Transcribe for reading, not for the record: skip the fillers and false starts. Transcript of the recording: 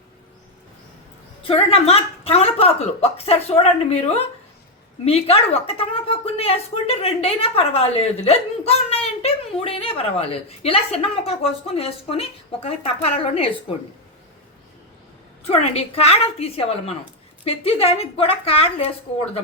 చూడండి అమ్మా, తమలపాకులు ఒకసారి చూడండి మీరు. మీ కాడ ఒక్క తమలపాకుని వేసుకోండి, రెండైనా పర్వాలేదు, లేదు ఇంకా ఉన్నాయంటే మూడైనా పర్వాలేదు. ఇలా చిన్న ముక్కలు కోసుకొని వేసుకొని ఒక తపాలాలోనే వేసుకోండి. చూడండి, కాడలు తీసేవాళ్ళు మనం. ప్రతి దానికి కూడా కాడలు వేసుకోకూడదు.